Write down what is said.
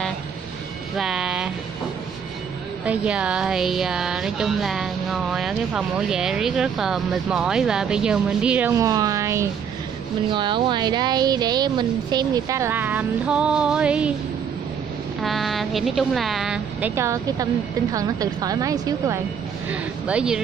Và bây giờ thì nói chung là ngồi ở cái phòng bảo vệ riết rất là mệt mỏi, và bây giờ mình đi ra ngoài, mình ngồi ở ngoài đây để mình xem người ta làm thôi. Thì nói chung là để cho cái tinh thần nó tự thoải mái xíu các bạn, bởi vì.